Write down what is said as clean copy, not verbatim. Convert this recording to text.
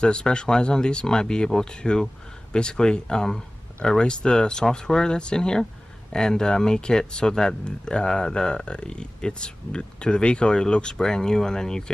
That specialize on these might be able to basically erase the software that's in here and make it so that it's to the vehicle it looks brand new, and then you